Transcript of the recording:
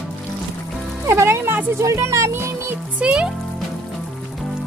এবার আমি মাছের ঝোলটা নামিয়ে নিচ্ছি।